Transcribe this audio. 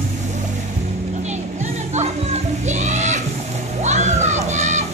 Okay, yeah! Oh my God!